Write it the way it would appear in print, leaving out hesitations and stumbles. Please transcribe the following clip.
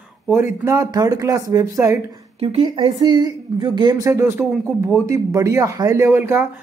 और इतना third class website, क्योंकि ऐसी जो गेम्स है दोस्तों उनको बहुत ही बढ़िया हाई लेवल का।